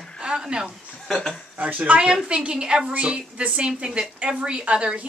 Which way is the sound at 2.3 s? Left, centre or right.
Right.